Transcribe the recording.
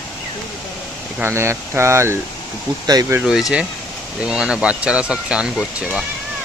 এখানে একটা পুকুর টাইপের রয়েছে এবং ওখানে বাচ্চারা সব চান করছে। বাহ।